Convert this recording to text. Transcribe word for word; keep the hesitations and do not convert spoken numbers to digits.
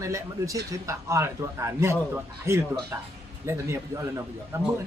Lẹ mà đưa chết trên ta ở lạiตัวตาเนี่ยตัวตาฮิลตัวตาและเนี่ยประโยชน์แล้วเนาะประโยชน์แล้วมือ。